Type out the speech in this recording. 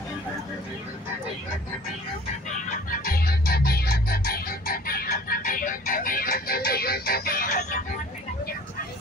(no speech)